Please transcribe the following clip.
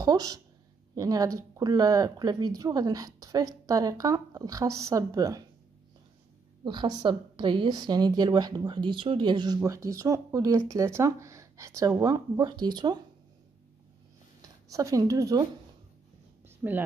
خوش. يعني غادي كل فيديو غادي نحط فيه الطريقة الخاصة بالطريس، يعني ديال واحد بوحديتو، ديال جوج بوحديتو، وديال ثلاثة حتى هو بوحديتو. صافي ندوزو بسم الله.